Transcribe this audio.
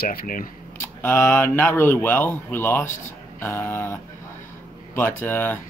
Afternoon? Not really well. We lost. But